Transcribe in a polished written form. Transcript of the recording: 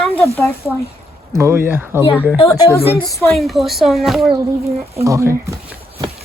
Found a butterfly. Oh yeah, over there. That's Yeah, it was in the swimming pool, so now we're leaving it in here.